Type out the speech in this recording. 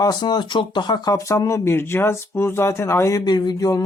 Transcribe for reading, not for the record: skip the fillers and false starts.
Aslında çok daha kapsamlı bir cihaz. Bu zaten ayrı bir video olmak.